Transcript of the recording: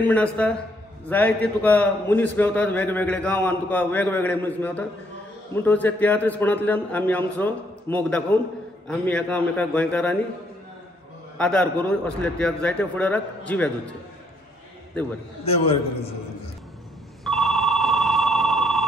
आसता, जायते तुका मनीस मेवतात, वेगवेगळे गांवान तुका वेगवेगळे मनीस मेवतात. म्हणटकच त्या तियात्रिस्पणांतल्यान आमी आमचो मोग दाखोवन आमी एकामेका गोंयकारांनी आदार करून असले तियात्र जायते फुडाराक जिवे दवरचे. देव बरें. देव बरें करूं.